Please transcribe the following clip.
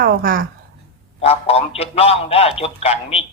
ค่ะ ครับผมชุดล่องได้อชุดกันมี